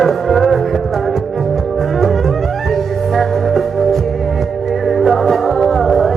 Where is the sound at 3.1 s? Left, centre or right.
Centre.